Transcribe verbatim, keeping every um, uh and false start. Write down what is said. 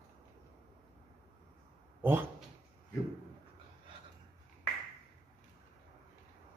Ó. Viu?